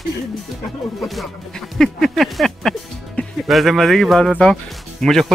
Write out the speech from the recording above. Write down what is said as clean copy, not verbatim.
वैसे मज़े की बात बताऊँ, मुझे खुद।